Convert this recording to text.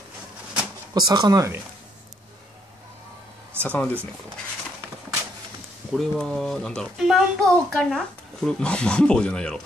これ魚やね。魚ですね、これは。これは、なんだろう。マンボウかな。これ、マンボウじゃないやろ。